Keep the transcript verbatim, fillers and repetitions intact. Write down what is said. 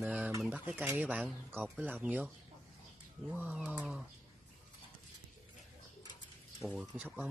Mình bắt cái cây các bạn, cột cái lồng vô. Wow. Ôi, con sóc bông.